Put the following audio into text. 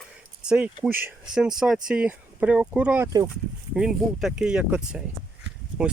Цей кущ сенсації приакуратив, він був такий, як оцей. Ось.